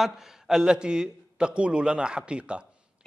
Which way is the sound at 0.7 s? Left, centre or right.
Centre.